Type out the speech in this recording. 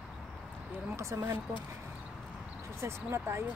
Yan ang mga kasamahan ko. Exercise muna tayo.